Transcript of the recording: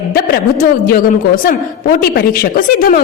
పెద్ద ప్రభుత్వ ఉద్యోగం కోసం పోటీ పరీక్షకు సిద్ధమవుతున్నారు.